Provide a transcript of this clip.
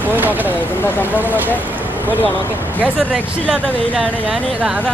പോയി നോക്കട്ടെ ഗൈസ്, എന്താ സംഭവങ്ങളൊക്കെ പോയിട്ട് കാണാം. ഓക്കെ ഗൈസ്, ഒരു രക്ഷയില്ലാത്ത വെയിലാണ്. ഞാൻ അതാണ്.